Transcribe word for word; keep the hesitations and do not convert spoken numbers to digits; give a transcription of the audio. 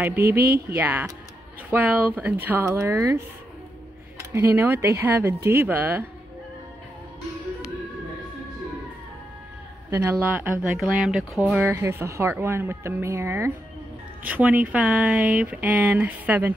B B, yeah, twelve dollars. And you know what? They have a Diva. Then a lot of the glam decor. Here's a heart one with the mirror. twenty-five and seven.